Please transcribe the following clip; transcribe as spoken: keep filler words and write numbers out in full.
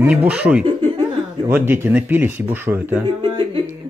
Не бушуй. Не надо. Вот дети напились и бушуют, а. Говори.